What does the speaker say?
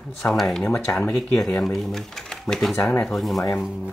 Sau này nếu mà chán mấy cái kia thì em mới tính dán cái này thôi, nhưng mà em.